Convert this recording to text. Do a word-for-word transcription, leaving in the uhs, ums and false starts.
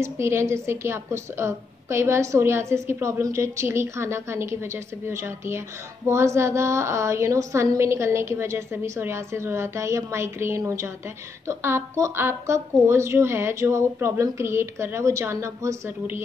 P रहे हैं जिससे कि आपको कई बार सोरियासिस की प्रॉब्लम जो है चिली खाना खाने की वजह से भी हो जाती है, बहुत ज़्यादा you know सन में निकलने की वजह से भी सोरियासिस हो जाता है या माइग्रेन हो जाता है। तो आपको आपका कोज जो है, जो वो प्रॉब्लम क्रिएट कर रहा है, वो जानना बहुत ज़रूरी है।